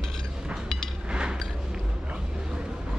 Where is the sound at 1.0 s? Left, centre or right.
Right.